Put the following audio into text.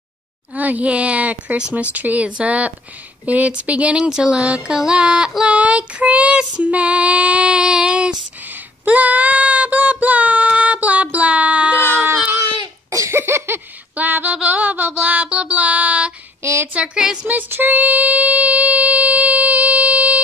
Oh yeah, Christmas tree is up. It's beginning to look a lot like Christmas. Blah, blah, blah, blah, blah. Blah, blah, blah, blah, blah, blah, blah. It's our Christmas tree.